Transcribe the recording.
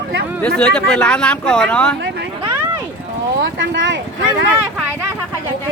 เดี๋ยวเสือจะเปิดร้านน้ำก่อนเนาะ ได้ไหม ได้ อ๋อตั้งได้ นั่งได้ขายได้ถ้าใครอยากจะ